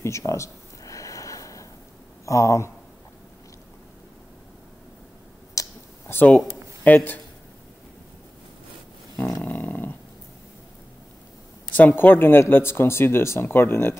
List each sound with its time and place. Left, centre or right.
0.0 s a sound: left
2.2 s speech: left
5.6 s a sound: left
6.2 s speech: left
9.4 s dog: left
11.7 s speech: left